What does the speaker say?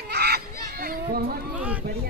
बहुत ही बढ़िया।